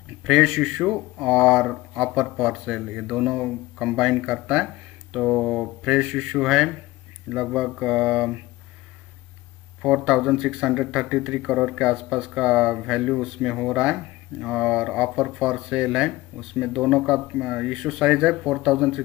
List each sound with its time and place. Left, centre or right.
0.2 s speech: centre
5.1 s a sound: centre
5.9 s speech: centre
9.8 s speech: centre